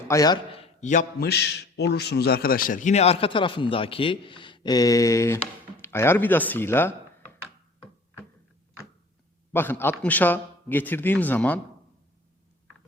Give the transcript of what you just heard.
Ayar yapmış olursunuz arkadaşlar. Yine arka tarafındaki ayar vidasıyla bakın 60'a getirdiğim zaman.